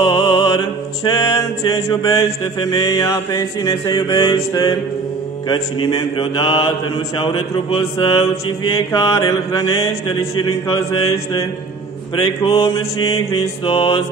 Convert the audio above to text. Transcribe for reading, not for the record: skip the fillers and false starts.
Cel ce iubește femeia pe sine se iubește, căci nimeni vreodată nu și-a urât trupul său, ci fiecare îl hrănește și îl încălzește, precum și Hristos.